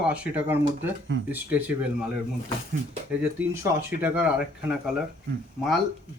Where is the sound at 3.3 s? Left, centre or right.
Centre.